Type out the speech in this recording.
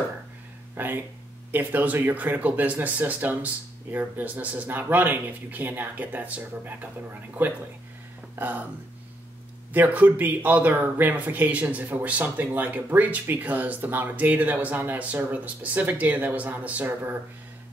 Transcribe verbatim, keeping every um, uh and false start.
Right? If those are your critical business systems, your business is not running if you cannot get that server back up and running quickly. Um, there could be other ramifications if it were something like a breach, because the amount of data that was on that server, the specific data that was on the server,